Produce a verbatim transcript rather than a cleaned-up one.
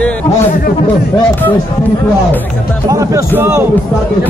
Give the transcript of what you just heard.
Depósito profético espiritual. Fala, pessoal!